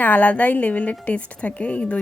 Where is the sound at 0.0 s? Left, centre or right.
Left.